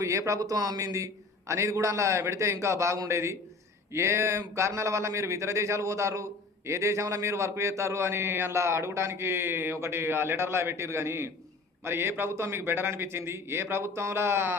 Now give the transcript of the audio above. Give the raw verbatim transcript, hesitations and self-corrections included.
ఏ ప్రభుత్వం అమ్మింది అనేది కూడా అలా పెడితే ఇంకా బాగుండేది. ఏ కారణాల వల్ల మీరు ఇతర దేశాలు పోతారు, ఏ దేశంలో మీరు వర్క్ చేస్తారు అని అలా అడగటానికి ఒకటి ఆ లెటర్లా పెట్టిర్రు. కానీ మరి ఏ ప్రభుత్వం మీకు బెటర్ అనిపించింది, ఏ ప్రభుత్వంలో?